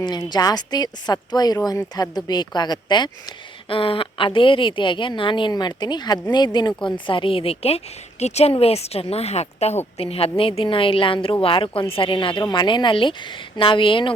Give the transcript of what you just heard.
ಜಾಸ್ತಿ ಸತ್ವ ಇರುವಂಥದ್ದು ಬೇಕಾಗತ್ತೆ. ಅದೇ ರೀತಿಯಾಗಿ ನಾನೇನು ಮಾಡ್ತೀನಿ, 15 ದಿನಕ್ಕೊಂದು ಸಾರಿ ಇದಕ್ಕೆ ಕಿಚನ್ ವೇಸ್ಟನ್ನು ಹಾಕ್ತಾ ಹೋಗ್ತೀನಿ. 15 ದಿನ ಇಲ್ಲ ಅಂದರೂ ವಾರಕ್ಕೊಂದು ಸಾರಿನಾದರೂ ಮನೆಯಲ್ಲಿ ನಾವೇನು.